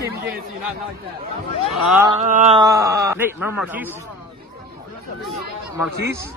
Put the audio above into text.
Nate, remember Marquise? Marquise?